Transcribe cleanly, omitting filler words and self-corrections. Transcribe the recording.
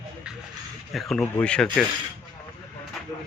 এখনো বৈশাখের।